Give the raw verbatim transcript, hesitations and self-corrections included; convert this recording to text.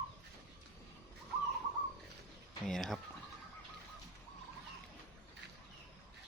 นี่นะครับ